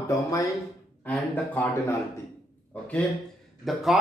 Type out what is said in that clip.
Domain and the cardinality. Okay, the